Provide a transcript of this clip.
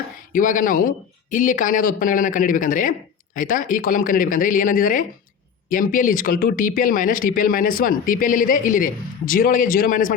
ಇವಾಗ ನಾವು ಇಲ್ಲಿ ಕಾಣೆಯಾದ ಉತ್ಪನ್ನಗಳನ್ನು ಕಂಡುಹಿಡಬೇಕಂದ್ರೆ, ಆಯಿತಾ, ಈ ಕಾಲಮ್ ಕಂಡುಹಿಡಬೇಕಂದ್ರೆ ಇಲ್ಲಿ ಏನಂದಿದ್ದಾರೆ? MPL is equal to TPL minus TPL minus 1. TPL ಎಲ್ಲಿದೆ? ಇಲ್ಲಿದೆ. ಜೀರೋ ಒಳಗೆ ಜೀರೋ ಮೈನಸ್.